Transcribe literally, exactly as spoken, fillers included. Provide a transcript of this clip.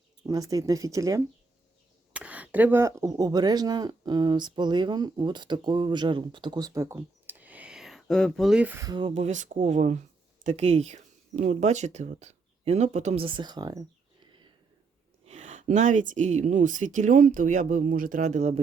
Вона стоїть на фітілі. Треба об- обережно е, з поливом от в таку жару, в таку спеку. Е, Полив обов'язково такий, ну, от бачите, от, і воно потім засихає. Навіть і, ну, з фітілем, то я би, може, радила би.